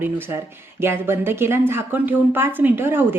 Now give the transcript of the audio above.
आवडीनुसार. गॅस बंद केला आणि झाकण ठेवून 5 मिनिटं राहू द्या.